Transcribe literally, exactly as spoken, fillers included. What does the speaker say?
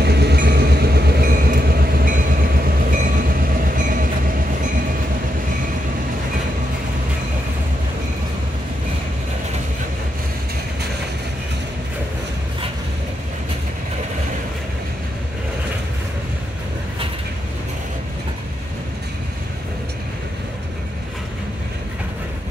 (no speech)